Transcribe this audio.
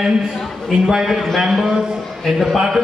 Invited members and the participants.